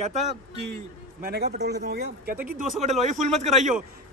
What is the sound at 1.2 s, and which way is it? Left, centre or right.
Speech, right.